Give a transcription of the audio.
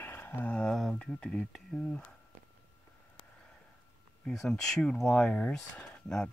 Be some chewed wires. Not